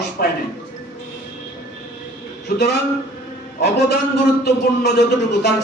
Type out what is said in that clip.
পায় নাই। সুতরাং অবদান গুরুত্বপূর্ণ যতটুকু, তার।